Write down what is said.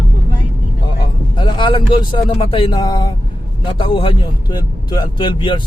Ako ba? Hindi naman. Oo. Alang-alang doon sa namatay na natauhan nyo, 12 years.